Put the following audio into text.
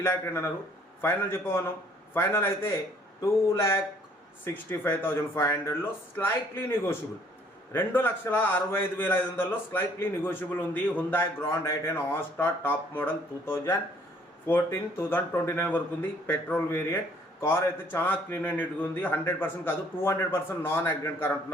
3 lakh 10 అన్నారు. Final చెప్పమన్నాం. Final అయితే 2,65,500లో slightly negotiable. 2,65,500లో slightly negotiable ఉంది. Hyundai Grand i10 Asta top model, 2014, 2029 వరకు ఉంది. Petrol variant. Car అయితే చాలా క్లీన్ అండ్ నీట్గా ఉంది. 100% కాదు, 200% non accident car అంటున్నారు.